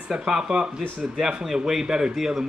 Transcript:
That pop up. This is definitely a way better deal than